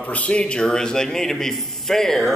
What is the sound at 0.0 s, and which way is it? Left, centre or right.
A man's voice, left.